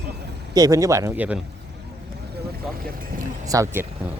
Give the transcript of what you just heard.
เอื้อยเพิ่นจักบาทครับ เอื้อยเพิ่น 27